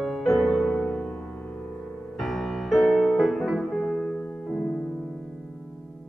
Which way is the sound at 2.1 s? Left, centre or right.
Centre.